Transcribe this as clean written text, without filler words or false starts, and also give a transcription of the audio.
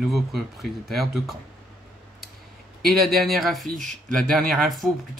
Nouveau propriétaire de Caen. Et la dernière affiche, la dernière info plutôt.